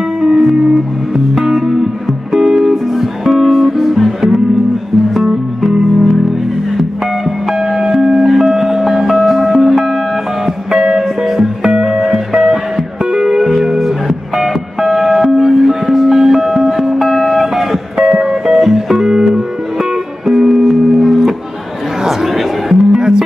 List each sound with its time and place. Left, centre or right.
0.2 s music: centre
2.9 s music: centre
7.2 s music: centre
11.2 s music: centre
11.7 s music: centre
13.4 s music: centre